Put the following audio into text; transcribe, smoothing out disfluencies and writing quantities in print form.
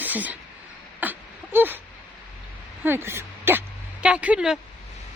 Size. Ah, uf. Hadi kuzum gel. Gel küllü.